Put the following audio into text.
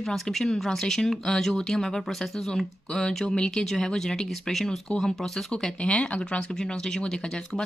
Transcription और translation जो होती है हमारे पास प्रोसेसेस उन जो मिलके जो है वो जेनेटिक एक्सप्रेशन उसको हम प्रोसेस को कहते हैं। अगर ट्रांसक्रिप्शन ट्रांसलेशन को देखा जाए, उसके बाद।